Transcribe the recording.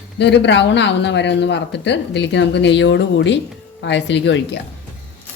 ഇതൊരു ബ്രൗൺ ആവുന്ന വരെ ഒന്ന് വറുത്തിട്ട് ഇതിലേക്ക് നമുക്ക് നെയ്യോടുകൂടി പായസത്തിലേക്ക് ഒഴിക്കാം.